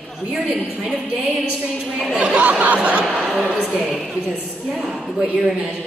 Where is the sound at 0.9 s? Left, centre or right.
Right.